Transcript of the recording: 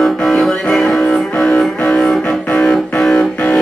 You wanna dance?